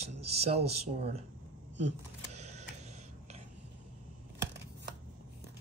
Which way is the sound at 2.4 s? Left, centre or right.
Centre.